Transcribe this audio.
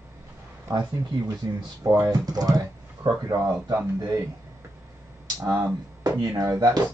I think he was inspired by Crocodile Dundee. You know, that's